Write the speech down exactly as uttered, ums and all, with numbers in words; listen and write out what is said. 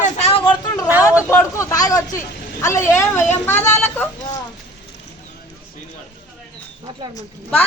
సేవ కొడుతుండ్రు రోజు కొడుకు తాగి వచ్చి. అలా ఏం ఏం బాధ వాళ్ళకు?